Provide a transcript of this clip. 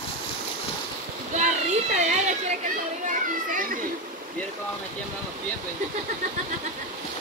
Garrita de aire quiere que sobreviva la quincena. Mira cómo me tiemblan los pies, pues.